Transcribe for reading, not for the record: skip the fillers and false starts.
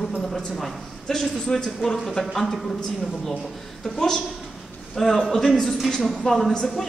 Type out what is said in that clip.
Група напрацювань. Це що стосується коротко так антикорупційного блоку. Також один із успішно ухвалених законів.